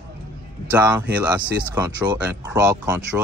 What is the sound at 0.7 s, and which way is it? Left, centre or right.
Speech, centre.